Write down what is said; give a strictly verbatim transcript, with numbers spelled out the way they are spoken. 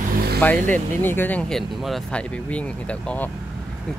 Bike lane ที่นี่ก็ยังเห็นมอเตอร์ไซค์ไปวิ่ง แต่ก็